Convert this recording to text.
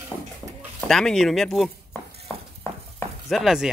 80.000 một mét vuông. Rất là rẻ.